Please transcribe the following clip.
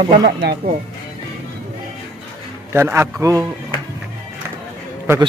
Dan aku bagus.